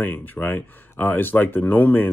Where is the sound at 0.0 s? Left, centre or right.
Left.